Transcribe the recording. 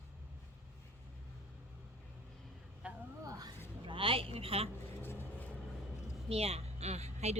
เออ ไรนะคะ เนี่ย อ่ะ ให้ดู